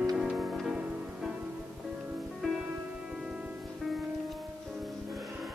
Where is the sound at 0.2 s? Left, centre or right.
Centre.